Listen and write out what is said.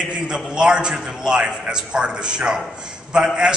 Making them larger than life as part of the show. But as